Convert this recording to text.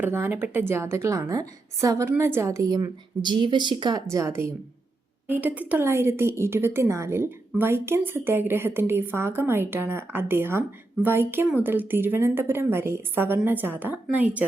പ്രധാനപ്പെട്ട ജാഥകളാണ് സവർണ ജാഥയും ജീവശിഖ ജാഥയും. 1924 വൈക്കം സത്യാഗ്രഹത്തിന്റെ ഭാഗമായിട്ടാണ് അദ്ദേഹം വൈക്കം മുതൽ തിരുവനന്തപുരം വരെ സവർണ ജാഥ നയിച്ചത്.